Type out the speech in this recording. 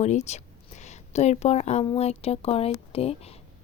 মরিচ। তো এরপর আম্মু একটা কড়াইতে।